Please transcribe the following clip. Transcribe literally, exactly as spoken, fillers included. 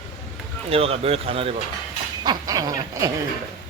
हे बघा, भेळ खाणारे बघा.